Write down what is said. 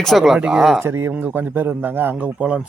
6 o'clock? சரி, இவங்க கொஞ்சம் பேர் இருந்தாங்க, அங்கே போகலான்னு.